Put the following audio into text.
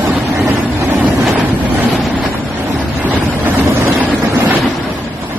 (no speech)